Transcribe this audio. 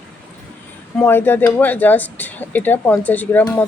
ময়দা দেবো জাস্ট এটা 50 গ্রাম।